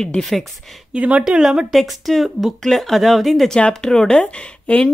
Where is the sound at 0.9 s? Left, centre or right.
Right.